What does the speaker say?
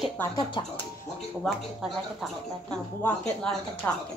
It like I talk it. Walk it like I talk it. Like I walk it like I talk it.